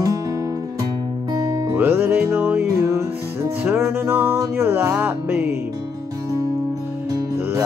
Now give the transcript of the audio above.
Well, it ain't no use in turning on your light, babe. The